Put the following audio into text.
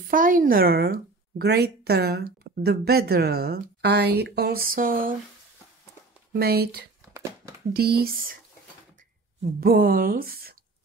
Finer grater, the better. I also made these balls.